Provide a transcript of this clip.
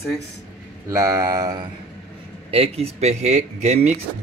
La XPG Gammix.